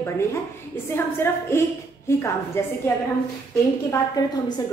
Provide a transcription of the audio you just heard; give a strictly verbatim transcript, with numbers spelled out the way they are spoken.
बने हैं। इससे हम सिर्फ एक ही काम, जैसे कि अगर हम पेंट की बात करें तो हम इसे।